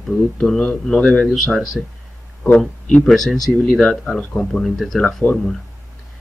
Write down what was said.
Producto no debe de usarse con hipersensibilidad a los componentes de la fórmula.